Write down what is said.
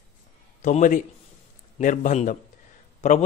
9. నిర్బంధం.